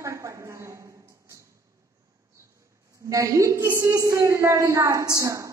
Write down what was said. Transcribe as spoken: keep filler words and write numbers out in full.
पर पढ़ना है। नहीं किसी से लड़ना अच्छा।